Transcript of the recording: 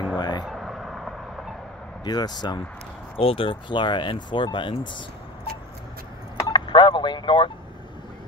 Way. These are some older Polara N4 buttons. Traveling north.